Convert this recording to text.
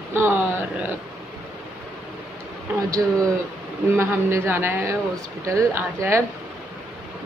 और आज हमने जाना है हॉस्पिटल। आज है।